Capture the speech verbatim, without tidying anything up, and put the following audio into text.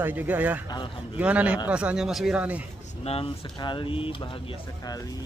Juga ya. Alhamdulillah. Gimana nih perasaannya Mas Wira nih? Senang sekali, bahagia sekali.